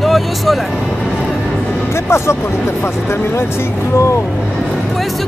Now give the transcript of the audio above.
No, yo sola. ¿Qué pasó con Interfase? ¿Terminó el ciclo? Pues yo